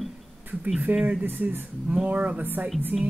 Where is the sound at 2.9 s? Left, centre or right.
Right.